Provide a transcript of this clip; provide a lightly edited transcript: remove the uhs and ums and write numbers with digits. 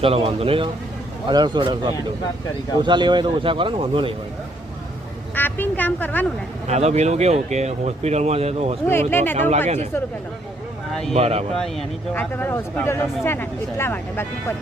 ચલો, વાંધો નહીં, 1800 1800 આપી દઉં. ઓછા લેવાય તો ઓછા કરો ને, વાંધો નહીં હોય. આપીને કામ કરવાનું ને. હા, તો પેલું કેવું કે હોસ્પિટલમાં છે તો હોસ્પિટલમાં હું એટલે ને તો હું કામ લાગે ને. 2500 રૂપિયા લઉં. બરાબર. આ તમારા હોસ્પિટલ છે ને એટલા માટે, બાકી.